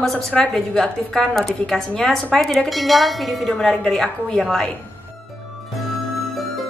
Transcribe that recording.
Subscribe dan juga aktifkan notifikasinya supaya tidak ketinggalan video-video menarik dari aku yang lain.